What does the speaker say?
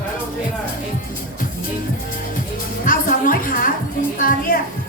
เอาสาวน้อยขาคุณตาเรียก